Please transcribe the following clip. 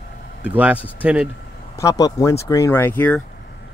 The glass is tinted. Pop-up windscreen right here.